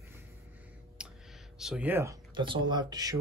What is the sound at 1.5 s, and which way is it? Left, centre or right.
Speech, centre.